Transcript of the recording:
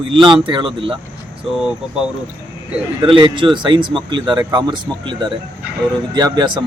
ಇಲ್ಲ ಅಂತ ಹೇಳೋದಿಲ್ಲ. ಸೊ ಪಾಪ ಅವರು ಇದರಲ್ಲಿ ಹೆಚ್ಚು ಸೈನ್ಸ್ ಮಕ್ಕಳಿದ್ದಾರೆ, ಕಾಮರ್ಸ್ ಮಕ್ಕಳಿದ್ದಾರೆ. ಅವರು ವಿದ್ಯಾಭ್ಯಾಸ.